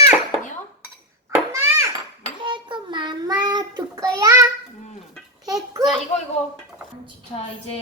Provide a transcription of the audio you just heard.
아니요? 엄마! 케이크 마마야 둘 거야? 음. 케이크? 자, 이거. 자, 이제.